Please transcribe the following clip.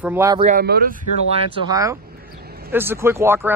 From Lavery Automotive here in Alliance, Ohio. This is a quick walk around.